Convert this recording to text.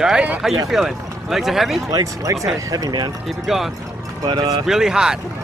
All right, how you feeling? Legs are heavy? Legs are heavy, man. Keep it going. But it's really hot.